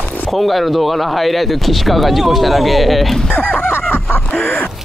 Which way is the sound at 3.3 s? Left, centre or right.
Left.